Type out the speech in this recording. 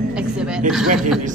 Exhibit. It's wicked.